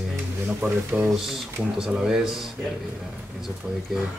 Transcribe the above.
De no correr todos juntos a la vez, eso puede que